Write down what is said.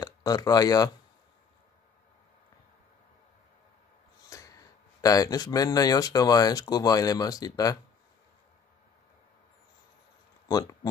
raja. Täytyis mennä jossain vaiheessa kuvailemaan sitä. Mut.